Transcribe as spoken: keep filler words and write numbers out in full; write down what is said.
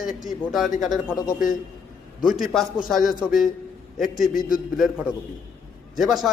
একটি voter ID কার্ডের photocopy, দুইটি পাসপোর্ট সাইজের ছবি, একটি বিদ্যুৎ বিলের ফটোকপি। যে বাসায়।